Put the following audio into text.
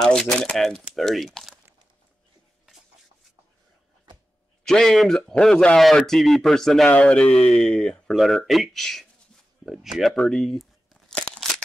1,030. James Holzhauer, TV personality, for letter H, the Jeopardy.